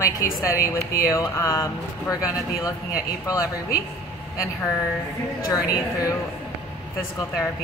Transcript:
My case study with you. We're going to be looking at April every week and her journey through physical therapy.